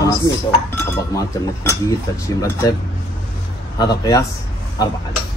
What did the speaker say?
500. طبق مالته من الثقيل، فد شيء مرتب. هذا القياس 4000.